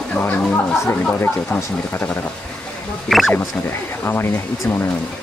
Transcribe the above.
周りにもうすでにバーベキューを楽しんでいる方々がいらっしゃいますので、あまりね、いつものように。